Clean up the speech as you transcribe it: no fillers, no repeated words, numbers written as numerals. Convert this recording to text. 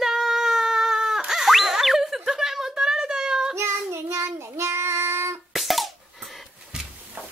あー、ドラえもん取られたよ。にゃんにゃにゃんにゃにゃん。